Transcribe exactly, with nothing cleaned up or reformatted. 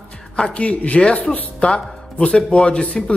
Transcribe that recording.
Aqui, gestos, tá? Você pode simplesmente